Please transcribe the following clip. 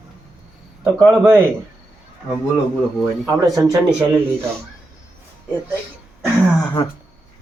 તો કાળભાઈ. હા, બોલો બોલો ભુવાજી. આપણે સંસારની શૈલી લઈ આવો. એ.